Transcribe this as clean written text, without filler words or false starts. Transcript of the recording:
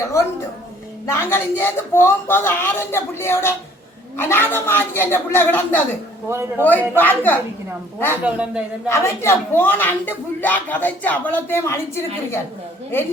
ஒன்று, நாங்கள் இங்கேருந்து போகும்போது ஆரண்ட பிள்ளையோட அநாதமாதி என்ற பிள்ளை கிடந்தது. போய் பார்க்க அவற்றை போன அண்டு புல்லா கதைச்சு அவ்வளத்தையும் அழிச்சிருக்கிறீர்கள்.